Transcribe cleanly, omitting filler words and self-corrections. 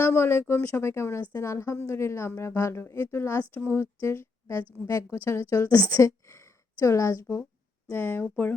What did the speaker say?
আসসালামু আলাইকুম, সবাই কেমন আছেন? আলহামদুলিল্লাহ আমরা ভালো। এই তো লাস্ট মুহূর্তের ব্যাগ গোছানো চলতেছে। চলে আসবো উপর।